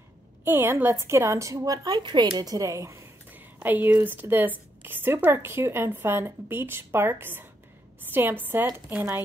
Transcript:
And let's get on to what I created today. I used this super cute and fun Beachsparks stamp set, and I